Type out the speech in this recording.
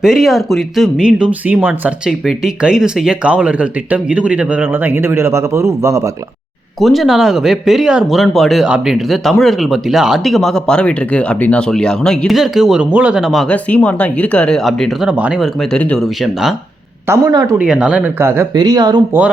பெரியார் குறித்து மீண்டும் சீமான் சர்ச்சை பேட்டி, கைது செய்ய காவலர்கள் திட்டம். இது குறித்த விவரங்களை தான் இந்த வீடியோவில் பார்க்க போறோம். வாங்க பார்க்கலாம். கொஞ்ச நாளாகவே பெரியார் முரண்பாடு அப்படின்றது தமிழர்கள் மத்தியில் அதிகமாக பரவிட்டு இருக்கு அப்படின்னு தான் சொல்லி ஆகணும். இதற்கு ஒரு மூலதனமாக சீமான் தான் இருக்காரு அப்படின்றது நம்ம அனைவருக்குமே தெரிஞ்ச ஒரு விஷயம் தான். தமிழ்நாட்டுடைய நலனுக்காக பெரியாரும்